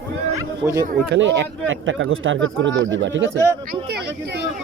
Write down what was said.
ওই যে ওইখানে একটা কাগজ টার্গেট করে দৌড় দিবা, ঠিক আছে? আঙ্কেল।